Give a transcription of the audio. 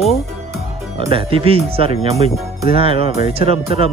để tivi gia đình nhà mình. Thứ hai đó là về chất âm. Chất âm.